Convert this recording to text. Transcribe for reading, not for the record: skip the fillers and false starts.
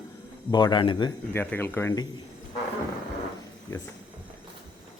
ബോർഡാണിത് വിദ്യാർത്ഥികൾക്ക് വേണ്ടി. യെസ്.